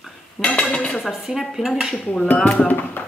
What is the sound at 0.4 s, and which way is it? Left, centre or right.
Dishes, left.